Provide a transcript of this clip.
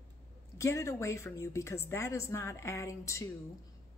Get it away from you, because that is not adding to